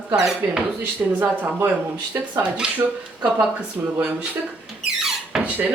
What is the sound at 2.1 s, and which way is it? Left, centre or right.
Speech, right.